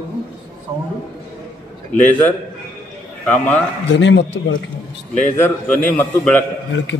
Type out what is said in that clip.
Laser ಕಾಮ ಧ್ವನಿ ಮತ್ತು ಬೆಳಕಿನ. ಲೇಸರ್, ಧ್ವನಿ ಮತ್ತು ಬೆಳಕು. ಬೆಳಕಿನ.